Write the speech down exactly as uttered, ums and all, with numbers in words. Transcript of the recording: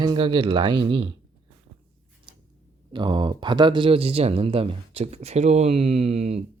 생각의 라인이 어, 받아들여지지 않는다면, 즉 새로운.